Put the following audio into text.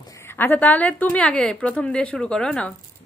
আচ্ছা, তাহলে তুমি আগে প্রথম দিয়ে শুরু করো না।